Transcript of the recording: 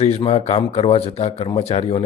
ઇન્ડસ્ટ્રીઝમાં કામ કરવા જતા કર્મચારીઓને.